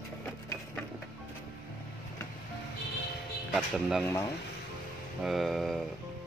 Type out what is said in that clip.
កាត់តំណឹងមក។